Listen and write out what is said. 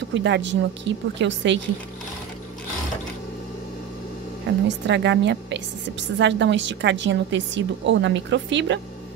Cuidadinho aqui, porque eu sei que pra não estragar a minha peça. Se precisar de dar uma esticadinha no tecido ou na microfibra.